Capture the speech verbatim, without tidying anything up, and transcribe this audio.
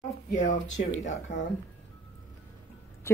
Yeah, off Chewy dot com.